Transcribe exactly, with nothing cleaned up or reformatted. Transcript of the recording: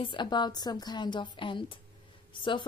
Is about some kind of end. So.